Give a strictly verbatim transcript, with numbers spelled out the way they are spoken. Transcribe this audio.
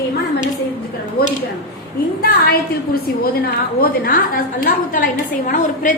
நம்ம என்ன செஞ்சுக்கிறோம், ஓதிக்கிறோம். இந்த ஆயத்தில் குர்சி ஓதுனா ஓதுனா அல்லாஹு தாலா என்ன செய்வானா, ஒரு.